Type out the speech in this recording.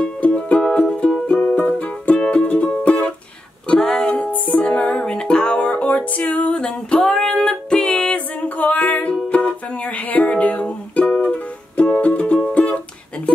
Let it simmer an hour or two, then pour in the peas and corn from your hairdo. Then